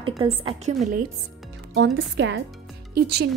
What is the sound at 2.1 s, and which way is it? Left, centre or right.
Speech, right.